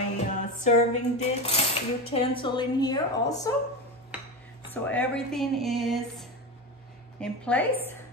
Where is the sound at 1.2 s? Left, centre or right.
Centre.